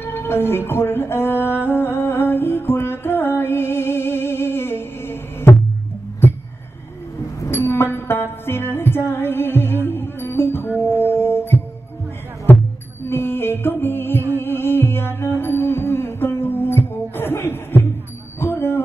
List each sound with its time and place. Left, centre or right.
0.0 s music: left
7.5 s music: left
13.1 s music: left
18.4 s a sound: left